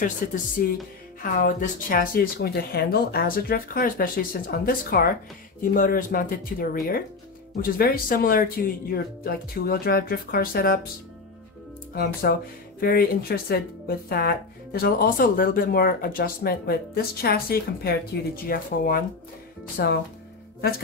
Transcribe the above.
Interested to see how this chassis is going to handle as a drift car, especially since on this car, the motor is mounted to the rear, which is very similar to your like two-wheel drive drift car setups. So very interested with that. There's also a little bit more adjustment with this chassis compared to the GF01. So that's